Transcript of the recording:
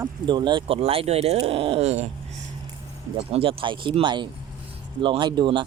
ดูแล้วกดไลค์ด้วยเด้อ เดี๋ยวผมจะถ่ายคลิปใหม่ ลงให้ดูนะ